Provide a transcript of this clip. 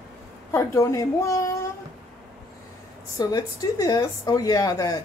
Pardonnez-moi. So let's do this. Oh yeah, that